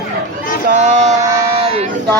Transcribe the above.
သာဓု သ